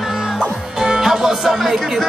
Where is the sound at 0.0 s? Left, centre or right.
Centre.